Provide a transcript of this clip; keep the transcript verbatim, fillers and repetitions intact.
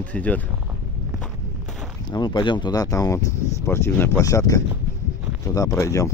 Идет. А мы пойдем туда, там вот спортивная площадка. Туда пройдем.